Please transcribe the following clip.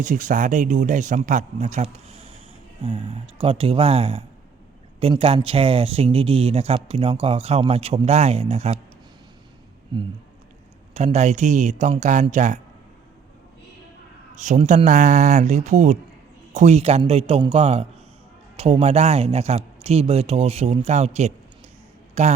ศึกษาได้ดูได้สัมผัสนะครับ ก็ถือว่า เป็นการแชร์สิ่งดีๆนะครับ พี่น้องก็เข้ามาชมได้นะครับ ท่านใดที่ต้องการจะ สนทนาหรือพูดคุยกันโดยตรงก็ โทรมาได้นะครับ ที่เบอร์โทร 097